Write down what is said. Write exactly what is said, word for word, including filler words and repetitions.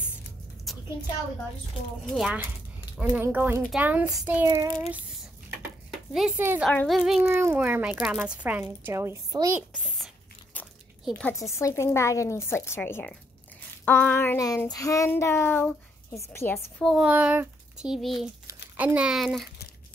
You can tell we go to school. Yeah. And then going downstairs. This is our living room where my grandma's friend Joey sleeps. He puts his sleeping bag and he sleeps right here. Our Nintendo, his P S four, T V, and then